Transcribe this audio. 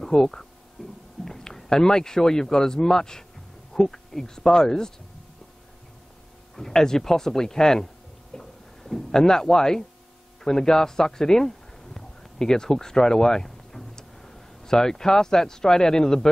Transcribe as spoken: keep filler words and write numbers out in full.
Hook, and make sure you've got as much hook exposed as you possibly can. And that way, when the gar sucks it in, he gets hooked straight away. So cast that straight out into the